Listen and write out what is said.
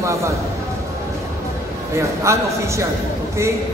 Lumaban. Ayan, unofficial. Okay?